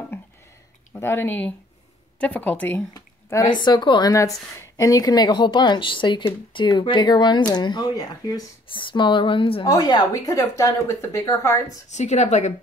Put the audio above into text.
Without any difficulty. That is so cool. And you can make a whole bunch, so you could do bigger ones and Oh yeah, here's smaller ones. And oh yeah, we could have done it with the bigger hearts. So you could have like a